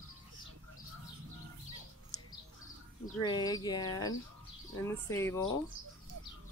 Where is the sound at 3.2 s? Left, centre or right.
Centre.